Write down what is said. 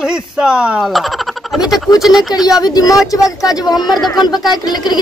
ही साला। अभी तो कुछ नहीं करियो, अभी दिमाग चबा के खा जेबो। हमर दुकान पर काहे के लेकर।